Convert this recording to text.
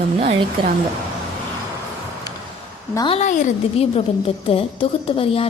அழைக்கிறாங்க. 4000 திவ்ய பிரபந்தத்தை தொகுத்தவர் யார்?